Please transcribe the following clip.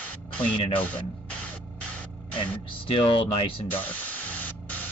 clean and open and still nice and dark.